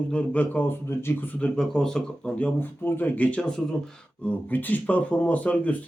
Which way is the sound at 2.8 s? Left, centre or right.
Left.